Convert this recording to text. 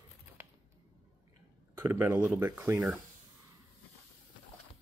Could have been a little bit cleaner.